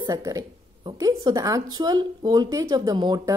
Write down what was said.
Occurring. Okay, so the actual voltage of the motor.